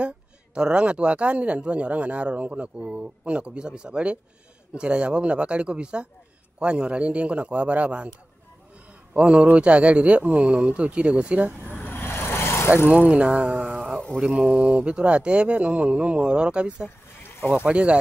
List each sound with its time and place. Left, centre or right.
0.6 s speech: centre
9.1 s speech: right
11.6 s vehicle: left
13.1 s speech: right
13.7 s a sound: centre
14.2 s mantra: centre
14.6 s speech: right